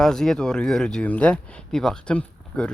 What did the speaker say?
Araziye doğru yürüdüğümde bir baktım.